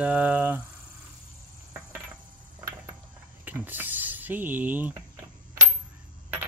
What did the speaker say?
You can see.